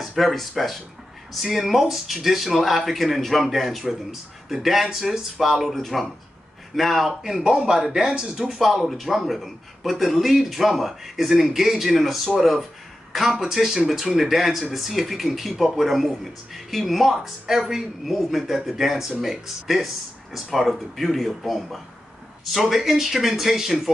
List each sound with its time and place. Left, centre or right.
0.0 s speech: centre
7.2 s speech: centre